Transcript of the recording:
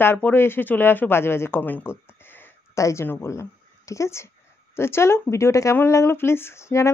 তারপরে এসে চলে আসো বাজে বাজে কমেন্ট করতে, তাই জন্য বললাম, ঠিক আছে? তো চলো, ভিডিওটা কেমন লাগলো প্লিজ জানাবে।